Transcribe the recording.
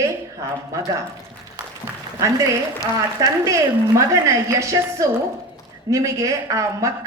ಆ ಮಗ ಅಂದ್ರೆ ಆ ತಂದೆ ಮಗನ ಯಶಸ್ಸು ನಿಮಗೆ ಆ ಮಕ್ಕಳ.